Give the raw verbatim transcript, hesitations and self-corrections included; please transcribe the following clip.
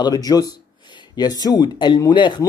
هضبة جوس. يسود المناخ.